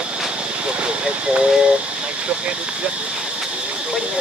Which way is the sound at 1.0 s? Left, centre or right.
Right.